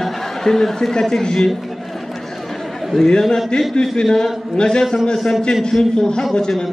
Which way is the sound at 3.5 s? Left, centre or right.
Left.